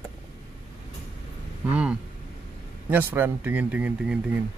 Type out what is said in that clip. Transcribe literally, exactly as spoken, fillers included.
Hmm. Yes friend, dingin dingin dingin dingin.